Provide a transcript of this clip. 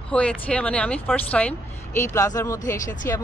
হয়েছে, মানে আমি ফার্স্ট টাইম এই প্লাজার মধ্যে এসেছি। এবং